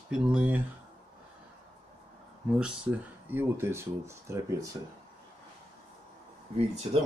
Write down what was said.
Спинные мышцы и вот эти вот трапеции. Видите, да,